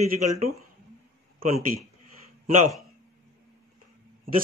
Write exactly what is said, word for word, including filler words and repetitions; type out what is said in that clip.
Is equal to twenty. Now this.